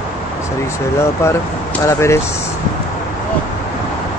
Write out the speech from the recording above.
Servicio del lado par para Pérez.